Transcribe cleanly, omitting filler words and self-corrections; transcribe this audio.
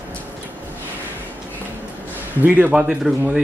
Video பார்த்துட்டு இருக்கும்போது.